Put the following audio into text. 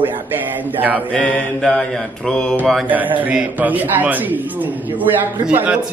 Uyapenda. Ngiyapenda, ngiyadrawa, ngiyadripa. Uyi-artist nje, uyagripa.